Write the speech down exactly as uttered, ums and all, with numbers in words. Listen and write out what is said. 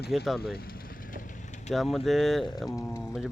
घेत आलो आहे. त्यामध्ये म्हणजे.